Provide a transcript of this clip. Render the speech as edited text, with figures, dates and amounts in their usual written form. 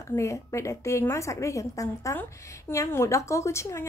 គ្នាពេលដែលទាញមកសាច់វារៀងតឹងតឹងញ៉ាំមួយដោះគោគឺឆ្ងាញ់។